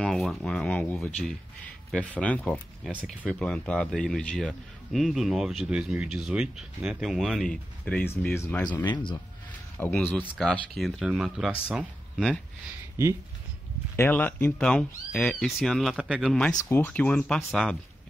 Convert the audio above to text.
Uma uva de pé franco, ó. Essa aqui foi plantada aí no dia 1/9/2018, né? Tem um ano e 3 meses mais ou menos, ó. Alguns outros cachos que entram em maturação, né? E ela, então, esse ano ela tá pegando mais cor que o ano passado.